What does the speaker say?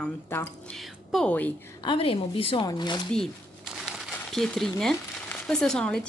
Poi avremo bisogno di pietrine, queste sono le